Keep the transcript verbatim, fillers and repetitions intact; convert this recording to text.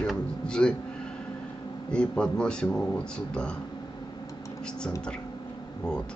G и подносим его вот сюда, в центр. Вот.